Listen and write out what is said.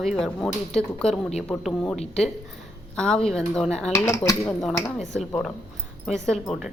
மூடிட்டு குக்கர் மூடியை போட்டு மூடிட்டு ஆவி வந்தோடனே, நல்லா கொதி வந்தோடனே தான் விசில் போடணும். விசில் போட்டுட்டு.